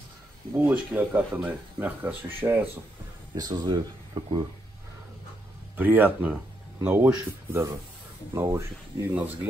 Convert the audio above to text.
Булочки окатанные мягко освещаются и создают такую приятную на ощупь, даже на ощупь и на взгляд.